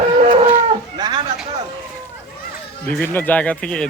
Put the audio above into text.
বিভিন্ন জায়গা থেকে।